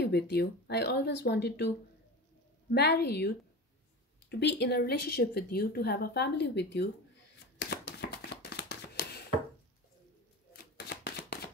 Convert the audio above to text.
With you. I always wanted to marry you, to be in a relationship with you, to have a family with you.